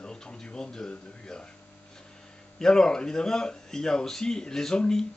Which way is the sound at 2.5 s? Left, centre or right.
Centre.